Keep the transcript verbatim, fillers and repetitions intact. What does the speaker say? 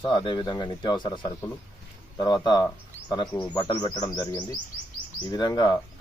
అదేవిధంగా నిత్యావసర సరుకులు, తర్వాత తనకు బట్టలు పెట్టడం జరిగింది. ఈ విధంగా.